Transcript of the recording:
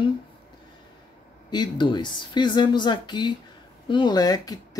1 e 2. Fizemos aqui um leque.